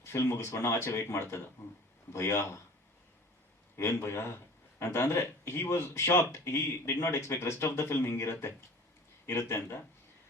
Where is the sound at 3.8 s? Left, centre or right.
Left.